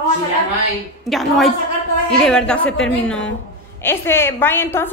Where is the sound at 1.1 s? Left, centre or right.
Centre.